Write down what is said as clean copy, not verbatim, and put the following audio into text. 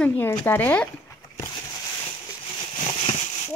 In here, is that it?